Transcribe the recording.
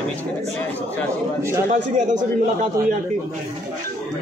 बीच के निकले हैं, सबसे आशीर्वाद। शिवपाल सिंह यादव से भी मुलाकात हुई है आपकी?